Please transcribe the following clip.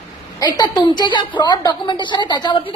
एक तर तुमचे जे फ्रॉड डॉक्युमेंटेशन आहे त्याच्यावरती.